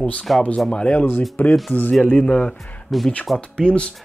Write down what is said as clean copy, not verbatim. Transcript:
Os cabos amarelos e pretos e ali no 24 pinos.